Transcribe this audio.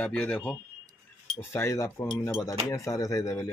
आप ये देखो, तो साइज़ आपको हमने बता दिए हैं, सारे साइज़ अवेलेबल।